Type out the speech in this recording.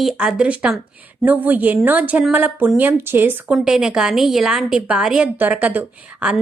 అదృష్టం. నువ్వు ఎన్నో జన్మల పుణ్యం చేసుకుంటేనే కానీ ఇలాంటి భార్య దొరకదు.